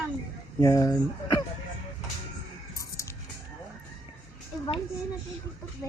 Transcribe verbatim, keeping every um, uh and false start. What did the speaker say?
Yan. Iban kayo natin TikTok.